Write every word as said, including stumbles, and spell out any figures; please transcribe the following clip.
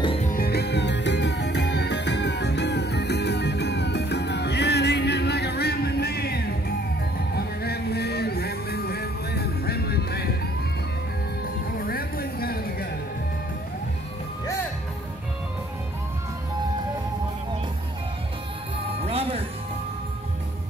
Yeah, it ain't nothing like a rambling man. I'm a rambling, rambling, rambling, rambling man. I'm a rambling kind of a guy. Yeah. Robert.